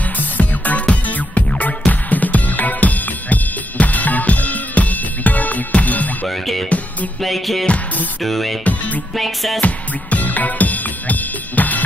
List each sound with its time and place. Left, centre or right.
0.2 s music: left
6.2 s music: centre
9.6 s music: left